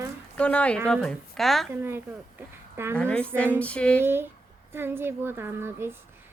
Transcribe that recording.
끊어 읽어볼까? 끊어 읽어볼까? 나눗셈 35 나누기.